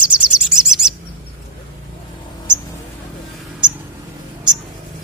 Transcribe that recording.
(no speech)